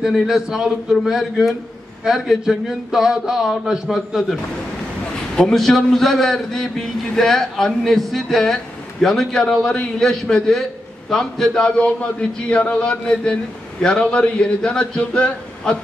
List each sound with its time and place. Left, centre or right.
0.0 s a man's voice: centre
5.5 s a man's voice: centre; by 15.8 s left